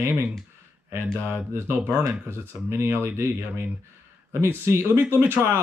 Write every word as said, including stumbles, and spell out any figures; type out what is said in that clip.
Gaming, and uh, there's no burning because it's a mini L E D. I mean, let me see. Let me let me try out.